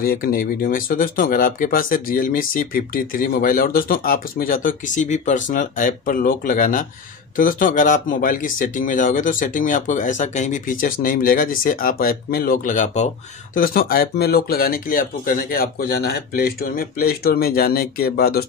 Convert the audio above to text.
एक नई वीडियो में। सो दोस्तों, अगर आपके पास है Realme C53 mobile और दोस्तों आप उसमें चाहते हो किसी भी पर्सनल ऐप पर लॉक लगाना, तो दोस्तों अगर आप मोबाइल की सेटिंग में जाओगे तो सेटिंग में आपको ऐसा कहीं भी फीचर्स नहीं मिलेगा जिससे आप ऐप में लॉक लगा पाओ। तो दोस्तों ऐप में लॉक लगाने के लिए आपको करना है कि आपको जाना है प्ले स्टोर में। प्ले स्टोर में जाने के बाद दोस्तों